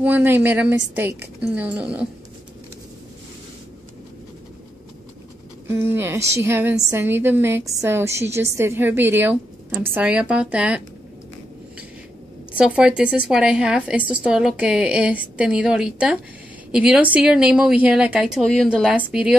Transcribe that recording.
One, I made a mistake. No, no, no. Yeah, she haven't sent me the mix, so she just did her video. I'm sorry about that. So far, this is what I have. Esto es todo lo que he tenido ahorita. If you don't see your name over here, like I told you in the last video,